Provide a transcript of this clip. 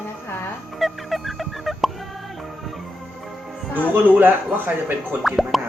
นะคะ ดูก็รู้แล้วว่าใครจะเป็นคนกินมะนาว